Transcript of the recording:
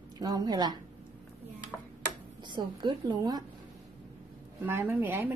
Ngon hay là? Yeah. So good luôn á. Mai mấy mì ấy.